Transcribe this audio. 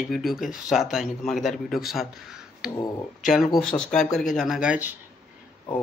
Video के साथ आएंगे, धमाकेदार वीडियो के साथ। तो चैनल को सब्सक्राइब करके जाना गाइज। और।